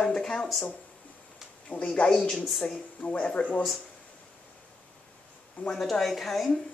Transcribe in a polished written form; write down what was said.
The council, or the agency, or whatever it was. And when the day came,